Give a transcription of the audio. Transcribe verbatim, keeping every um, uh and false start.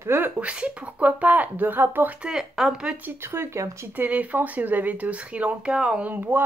Peut aussi, pourquoi pas, de rapporter un petit truc, un petit éléphant si vous avez été au Sri Lanka en bois.